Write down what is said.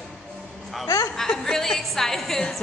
I'm really excited.